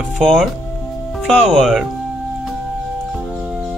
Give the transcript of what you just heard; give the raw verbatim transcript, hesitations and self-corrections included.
For flower.